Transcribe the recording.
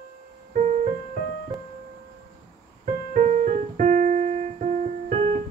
(no speech)